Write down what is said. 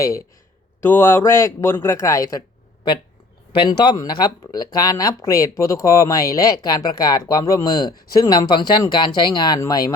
ตัวแรกบนเครือข่าย Fantom นะครับ การอัปเกรดโปรโตคอลใหม่และการประกาศความร่วมมือ ซึ่งนำฟังก์ชันการใช้งานใหม่